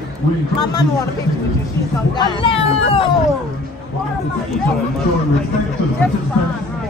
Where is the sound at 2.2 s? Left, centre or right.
Centre.